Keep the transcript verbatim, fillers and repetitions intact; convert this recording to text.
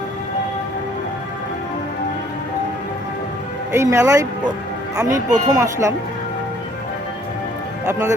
এই মেলায় আমি প্রথম আসলাম। আপনাদের।